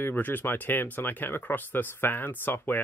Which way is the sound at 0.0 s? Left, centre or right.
Left.